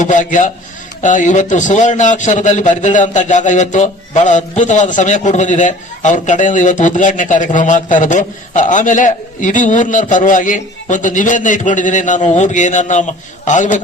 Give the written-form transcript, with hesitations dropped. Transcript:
ಸೌಭಾಗ್ಯ. ಇವತ್ತು ಸುವರ್ಣಾಕ್ಷರದಲ್ಲಿ ಬರೆದಿಡಂತ ಜಾಗ ಇವತ್ತು ಬಹಳ ಅದ್ಭುತವಾದ ಸಮಯ ಕೂಡ ಬಂದಿದೆ. ಅವ್ರ ಕಡೆಯಿಂದ ಇವತ್ತು ಉದ್ಘಾಟನೆ ಕಾರ್ಯಕ್ರಮ ಆಗ್ತಾ ಇರೋದು. ಆಮೇಲೆ ಇಡೀ ಊರಿನ ಪರವಾಗಿ ಒಂದು ನಿವೇದನೆ ಇಟ್ಕೊಂಡಿದ್ದೀನಿ ನಾನು. ಊರಿಗೆ ಏನನ್ನ ಆಗ್ಬೇಕು.